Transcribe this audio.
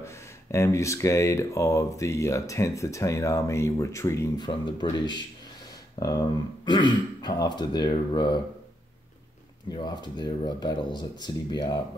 Ambuscade of the 10th Italian Army retreating from the British after their battles at Sidi